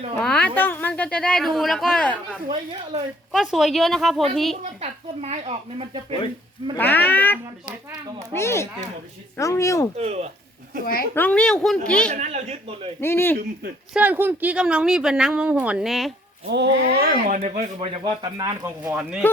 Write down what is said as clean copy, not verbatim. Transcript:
อ๋อต้องมันก็จะได้ดูแล้วก็ สวยเยอะเลย ก็สวยเยอะนะคะโพธิ ถ้าสมมติว่าตัดต้นไม้ออกเนี่ยมันจะเป็นมัน ปาด เหมือนก่อสร้าง นี่ น้องนิว เออว่ะ สวย น้องนิวคุณกี้ เพราะฉะนั้นเรายึดหมดเลย นี่นี่เสื้อคุณกี้กับน้องนี่เป็นนางมงหอนแน่ โอ้ยหอนเนี่ยก็บอกจะว่าตำนานของหอนนี่